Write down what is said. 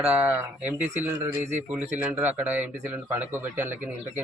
అక్కడ empty cylinder తీసి full cylinder అక్కడ ఎంటీ సిలిండర్ పడుకోబెట్టి అందులోకి ఇంటికి.